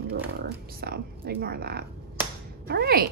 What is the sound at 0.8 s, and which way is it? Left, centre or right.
A woman's voice, right.